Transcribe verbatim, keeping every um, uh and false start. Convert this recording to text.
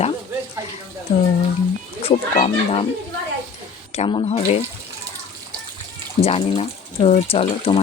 তো খুব কম দাম, কেমন হবে জানি না। তো চলো তোমার।